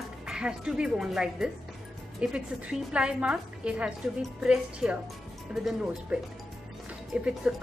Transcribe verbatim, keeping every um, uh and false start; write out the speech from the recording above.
Has to be worn like this. If it's a three ply mask, it has to be pressed here with a nose pin. If it's a